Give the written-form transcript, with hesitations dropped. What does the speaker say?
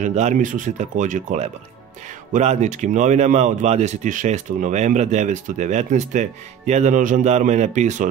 Žandarmi su se takođe kolebali. U Radničkim novinama od 26. novembra 919. jedan od žandarma je napisao.